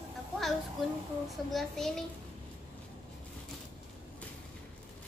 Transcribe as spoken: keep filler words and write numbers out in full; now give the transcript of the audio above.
Aku harus gunting sebelah sini.